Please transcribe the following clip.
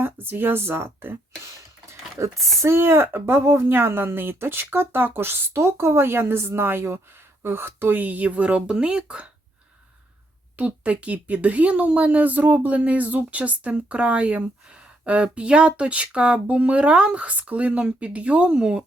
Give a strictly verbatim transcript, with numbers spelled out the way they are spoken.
Зв'язати. Це бавовняна ниточка, також стокова, я не знаю, хто її виробник. Тут такий підгин у мене зроблений з зубчастим краєм. П'яточка бумеранг з клином підйому.